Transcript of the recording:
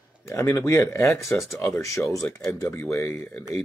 I mean, we had access to other shows like NWA and